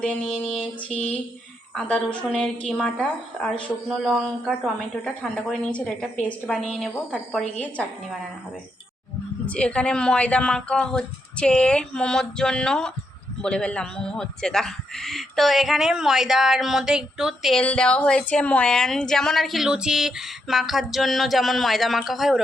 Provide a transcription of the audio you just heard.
নিয়ে নিয়েছি আদা রসুনের কিমাটা আর শুকনো লঙ্কা টমেটোটা ঠান্ডা করে নিয়েছি, এটা একটা পেস্ট বানিয়ে নেব, তারপরে গিয়ে চাটনি বানানো হবে। এখানে ময়দা মাখা হচ্ছে মোমোর জন্য, বলে ফেললাম মোমো হচ্ছে তা। তো এখানে ময়দার মধ্যে একটু তেল দেওয়া হয়েছে, ময়ান যেমন আর কি লুচি মাখার জন্য যেমন ময়দা মাখা হয়।